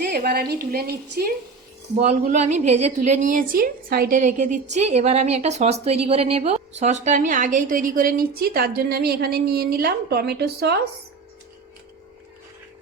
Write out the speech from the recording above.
এবার আমি তুলে নিচ্ছি। বলগুলো আমি ভেজে তুলে নিয়েছি, সাইডে রেখে দিচ্ছি। এবার আমি একটা সস তৈরি করে নেব। সসটা আমি আগেই তৈরি করে নিচ্ছি, তার জন্য আমি এখানে নিয়ে নিলাম টমেটো সস।